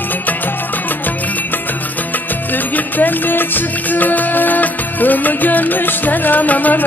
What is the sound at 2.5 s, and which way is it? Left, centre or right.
Music, left.